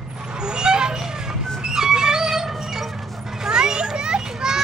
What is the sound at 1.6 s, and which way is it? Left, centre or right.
Music, centre.